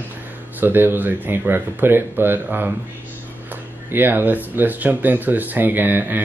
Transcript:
So there was a tank where I could put it. But yeah, let's jump into this tank and